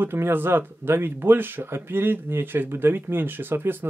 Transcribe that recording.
Будет у меня зад давить больше, а передняя часть будет давить меньше. Соответственно,